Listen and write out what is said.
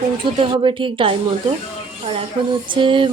পৌঁছতে হবে ঠিক টাইম মতো। আর এখন হচ্ছে।